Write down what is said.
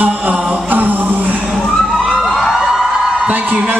Oh, oh. Thank you.